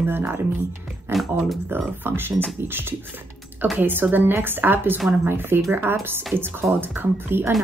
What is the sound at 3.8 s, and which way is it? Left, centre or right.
A woman's voice, right.